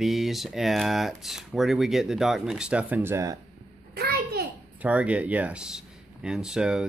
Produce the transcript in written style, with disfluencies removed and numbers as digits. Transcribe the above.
These at, where did we get the Doc McStuffins at? Target. Target, yes. And so